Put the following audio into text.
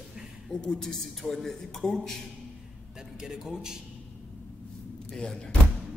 Ukuthi sithole i-coach. That we get a coach. Eyala.